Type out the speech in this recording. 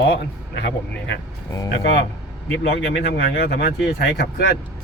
นะครับผมนี่ฮะ แล้วก็ diff lock ยังไม่ทำงานก็สามารถที่จะใช้ขับเคลื่อน